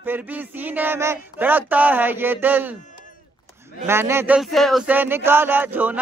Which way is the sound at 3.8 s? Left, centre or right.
Centre.